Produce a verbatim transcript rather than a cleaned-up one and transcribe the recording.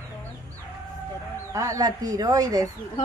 Ah, la tiroides.